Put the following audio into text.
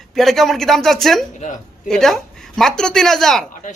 পেয়ারটা কেমন কি দাম চাচ্ছেন? এটা মাত্র 3000।